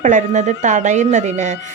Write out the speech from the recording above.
പിളരുന്നത് തടയുന്നതിന്.